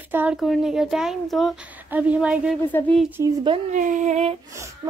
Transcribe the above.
इफ्तार करने का टाइम, तो अभी हमारे घर में सभी चीज़ बन रहे हैं।